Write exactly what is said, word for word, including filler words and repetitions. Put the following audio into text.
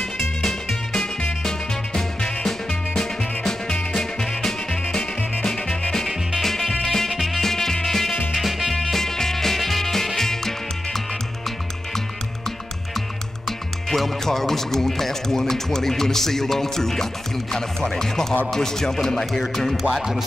Well, my car was going past one and twenty when I sailed on through. Got to feeling kind of funny. My heart was jumping and my hair turned white when I